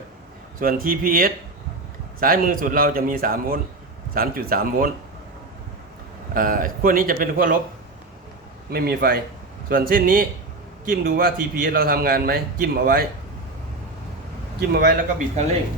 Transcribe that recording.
ส่วน TPS ซ้ายมือสุดเราจะมี 3 โวลต์ 3.3 โวลต์ ขั้วนี้จะเป็นขั้วลบ ไม่มีไฟ ส่วนเส้นนี้จิ้มดูว่า TPS เราทำงานไหมจิ้มเอาไว้ จิ้มเอาไว้แล้วก็บิดคันเร่ง